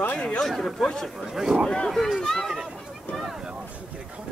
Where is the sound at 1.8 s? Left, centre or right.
Centre.